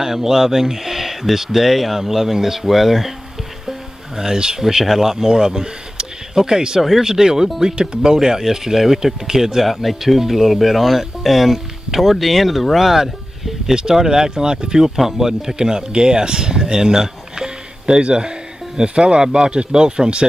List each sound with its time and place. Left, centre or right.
0.0 s speech: centre
4.2 s speech: right
5.1 s speech: centre
6.8 s speech: centre
7.1 s speech: centre
9.6 s speech: centre
13.9 s speech: centre
15.0 s speech: centre
15.5 s speech: right